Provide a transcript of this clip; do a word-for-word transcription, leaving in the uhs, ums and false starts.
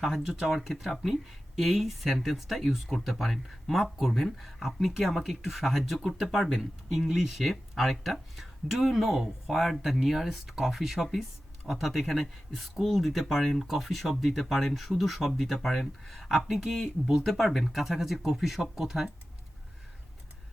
সাহায্য চাওয়ার ক্ষেত্রে আপনি এই সেন্টেন্সটা ইউজ করতে পারেন। মাফ করবেন, আপনি কি আমাকে একটু সাহায্য করতে পারবেন? ইংলিশে আরেকটা, Do you know where the nearest coffee shop is? অর্থাৎ এখানে স্কুল দিতে পারেন, কফি শপ দিতে পারেন, শুধু শপ দিতে পারেন। আপনি কি বলতে পারবেন কাছাকাছি কফি শপ কোথায়?